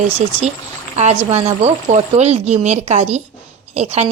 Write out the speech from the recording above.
এসেছি। আজ বানাবো পটল ডিমের কারি। এখানে।